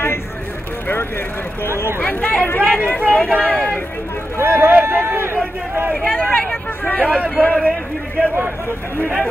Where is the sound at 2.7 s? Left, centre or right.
Left; by 3.8 s centre.